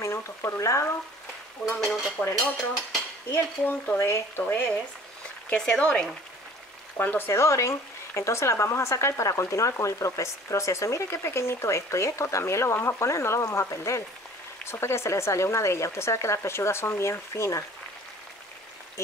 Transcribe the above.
Minutos por un lado, unos minutos por el otro. Y el punto de esto es que se doren. Cuando se doren, entonces las vamos a sacar para continuar con el proceso. Y mire qué pequeñito esto. Y esto también lo vamos a poner, no lo vamos a perder. Eso fue que se le salió una de ellas. Usted sabe que las pechugas son bien finas.